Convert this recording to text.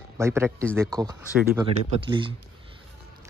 भाई प्रैक्टिस देखो, सीढ़ी पकड़े पतली सी।